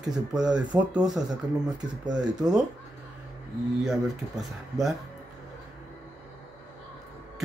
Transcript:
Que se pueda de fotos, a sacar lo más que se pueda de todo y a ver qué pasa, ¿va?